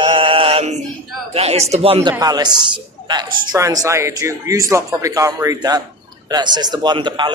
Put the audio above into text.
That is the Wonder Palace. That's translated. You lot probably can't read that. But that says the Wonder Palace.